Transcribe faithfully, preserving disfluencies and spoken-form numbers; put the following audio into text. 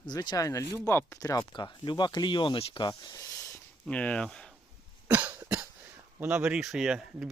Звичайно, люба тряпка, люба клійоночка. Е, вона вирішує любі.